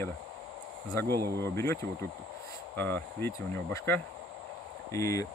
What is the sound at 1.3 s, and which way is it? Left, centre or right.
Speech, centre.